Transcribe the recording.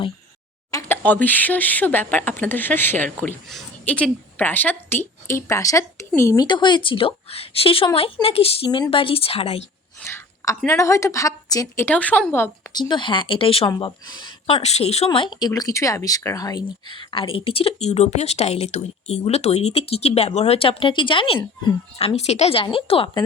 একটা অবিশ্বাস্য ব্যাপার আপনাদের সাথে শেয়ার করি। এই যে প্রাসাদটি, এই প্রাসাদটি নির্মিত হয়েছিল সে সময় নাকি সিমেন্ট বালি ছাড়াই। আপনারা হয়তো ভাবছেন এটাও সম্ভব, কিন্তু হ্যাঁ, এটাই সম্ভব, কারণ সেই সময় এগুলো কিছুই আবিষ্কার হয়নি। আর এটি ছিল ইউরোপীয় স্টাইলে তৈরি। এগুলো তৈরিতে কী কী ব্যবহার হয়েছে আপনারা কি জানেন? আমি সেটা জানি, তো আপনাদের।